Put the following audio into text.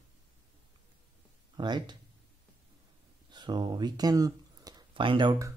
right? So we can find out.